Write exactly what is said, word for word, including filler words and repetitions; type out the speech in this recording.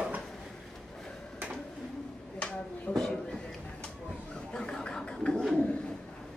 Oh, she was there. Go, go, go, go, go.